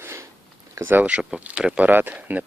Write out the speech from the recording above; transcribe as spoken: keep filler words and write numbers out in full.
Казали, що препарат не.